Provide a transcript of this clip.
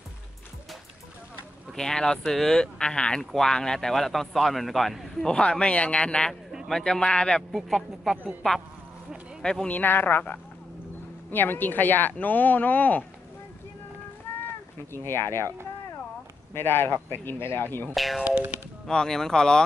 โอเคฮะเราซื้ออาหารกวางแล้ว แต่ว่าเราต้องซ่อนมันก่อน เพราะว่าไม่อย่างนั้นนะ มันจะมาแบบปุ๊บปั๊บปุ๊บปั๊บปุ๊บปั๊บ ไอ้พวกนี้น่ารักอ่ะ เนี่ยมันกินขยะ no no มันกินขยะแล้ว ได้หรอ ไม่ได้หรอกแต่กินไปแล้วหิว หมอกเนี่ยมันขอร้อง